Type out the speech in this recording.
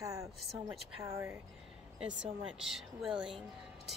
Have so much power and so much willing.